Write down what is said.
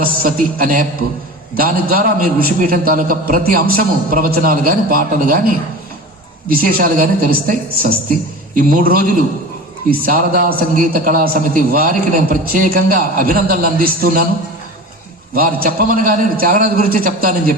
సరస్వతి అనే యాప్, దాని ద్వారా మీరు ఋషిపీఠం తాలూకా ప్రతి అంశము, ప్రవచనాలు కానీ, పాటలు కానీ, విశేషాలు కానీ తెలుస్తాయి. స్వస్తి. ఈ 3 రోజులు ఈ శారదా సంగీత కళా సమితి వారికి నేను ప్రత్యేకంగా అభినందనలు అందిస్తున్నాను. వారు చెప్పమనగానే త్యాగరాజు గురించి చెప్తానని చెప్పి.